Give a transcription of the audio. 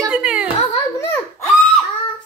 Al al bunu.